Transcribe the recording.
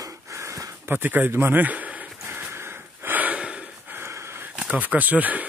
Patika idmanı. Kafkasör.